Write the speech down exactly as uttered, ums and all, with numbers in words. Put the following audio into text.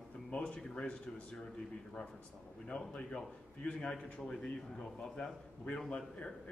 The most you can raise it to is zero D B to reference level. We don't let you go, if you're using iControl A V, you can go above that, but we don't let air,